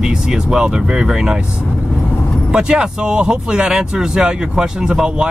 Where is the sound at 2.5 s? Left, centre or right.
Centre.